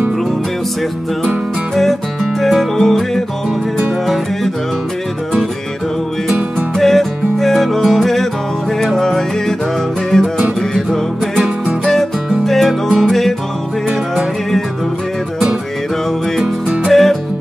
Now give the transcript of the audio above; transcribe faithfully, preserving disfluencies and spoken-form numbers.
Pro meu sertão. Pro meu sertão.